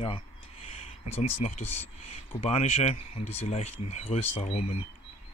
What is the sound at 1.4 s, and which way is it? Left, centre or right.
Speech, left.